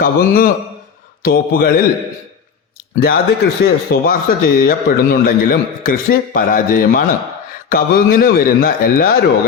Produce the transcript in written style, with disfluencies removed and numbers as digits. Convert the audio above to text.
കവുങ്ങ് തോപ്പുകളിൽ ജാതി കൃഷി ശുപാർശ ചെയ്യപ്പെടുന്നുണ്ടെങ്കിലും കൃഷി പരാജയമാണ്. കവുങ്ങിന് വരുന്ന എല്ലാ രോഗ